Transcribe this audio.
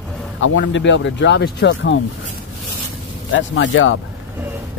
I want him to be able to drive his truck home. That's my job.